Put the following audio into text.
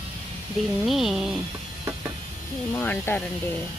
దీన్ని ఏమో అంటారండి.